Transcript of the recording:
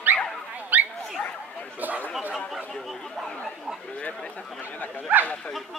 Rueda de prensa esta mañana, que ha dejado la.